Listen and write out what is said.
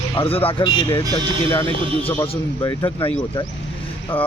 अर्ज दाखल केले आहेत, त्यांची गेल्या अनेक दिवसापासून बैठक नाही होत आहे.